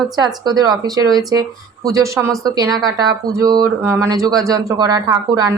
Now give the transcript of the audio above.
হচ্ছে আজকে ওদের অফিসে রয়েছে পুজোর সমস্ত কেনাকাটা, পুজোর মানে যোগাযন্ত্র করা, ঠাকুর আনা।